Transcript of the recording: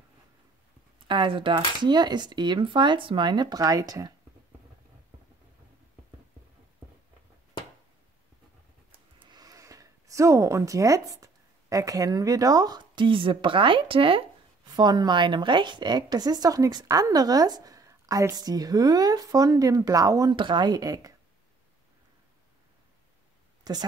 Also das hier ist ebenfalls meine Breite. So, und jetzt erkennen wir doch, diese Breite von meinem Rechteck, das ist doch nichts anderes als die Höhe von dem blauen Dreieck. Das